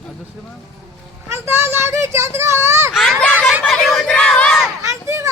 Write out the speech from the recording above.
अर्धा लाडू चंद्रावर, अर्धा गणपती उंदरावर. अर्धी.